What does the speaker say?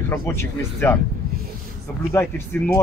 Робочих місцях. Соблюдайте всі норми.